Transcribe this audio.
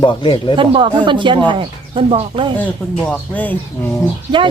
บอกเลขเลย เพิ่นบอกเพิ่นเขียนให้เพิ่นบอกเลย เออเพิ่นบอกเลย อ๋อ ยาย